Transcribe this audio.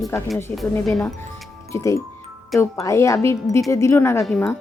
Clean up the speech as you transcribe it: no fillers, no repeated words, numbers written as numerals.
কাকিমা সে তো নেবে না কিছুতেই। তো পায়ে আবির দিতে দিল না কাকিমা।